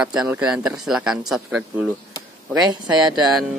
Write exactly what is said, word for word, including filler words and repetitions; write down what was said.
Channel Galanter, silahkan subscribe dulu. Oke, saya dan